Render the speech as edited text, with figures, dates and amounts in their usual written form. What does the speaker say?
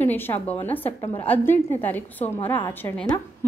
ಗಣೇಶ ಹಬ್ಬವನ್ನು ಸೆಪ್ಟೆಂಬರ್ 18ನೇ ತಾರೀಕು ಸೋಮವಾರ ಆಚರಣೆಯನ್ನು.